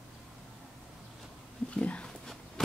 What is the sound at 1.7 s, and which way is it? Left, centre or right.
Dog, left.